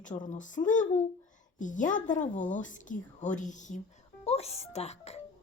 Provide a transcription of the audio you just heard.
Чорносливу, ядра волоських горіхів. Ось так.